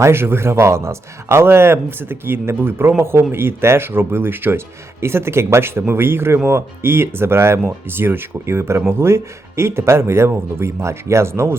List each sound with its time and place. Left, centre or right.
0.0 s a man's voice: right